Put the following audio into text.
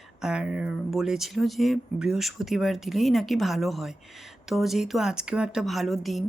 আর বলেছিল যে বৃহস্পতিবার দিলেই নাকি ভালো হয়। তো যেহেতু আজকেও একটা ভালো দিন।